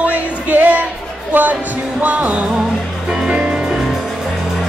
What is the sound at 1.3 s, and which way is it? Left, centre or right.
Speech, right.